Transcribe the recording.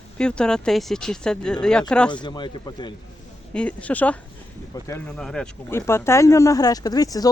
1500. Це якраз. Ось де маєте пательню. І, що? І пательню на гречку І маєте. пательню на гречку. Дивіться,